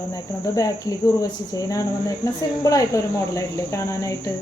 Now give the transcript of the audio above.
വന്നേക്കുന്നത്. ബാക്കിലേക്ക് ഉർവശി ചെയിനാണ് വന്നേക്കുന്നത്. സിമ്പിളായിട്ടുള്ള ഒരു മോഡലായിട്ടില്ലേ കാണാനായിട്ട്.